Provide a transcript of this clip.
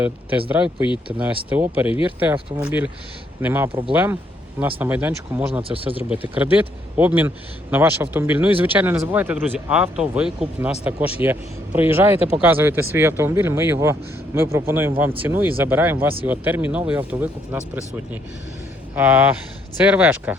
Тест-драйв, поїдьте на СТО, перевірте автомобіль, нема проблем. У нас на майданчику можна це все зробити. Кредит, обмін на ваш автомобіль. Ну і, звичайно, не забувайте, друзі, автовикуп у нас також є. Приїжджаєте, показуєте свій автомобіль, ми пропонуємо вам ціну і забираємо вас його, терміновий автовикуп у нас присутній. CR-V-шка.